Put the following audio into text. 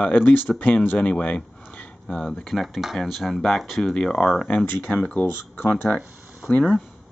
At least the pins anyway, the connecting pins. And back to our MG Chemicals contact cleaner.